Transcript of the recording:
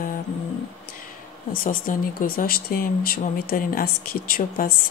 ساسدانی گذاشتیم. شما می‌تونین از کیچوپ، از.